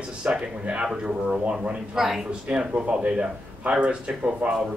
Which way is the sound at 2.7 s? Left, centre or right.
Right.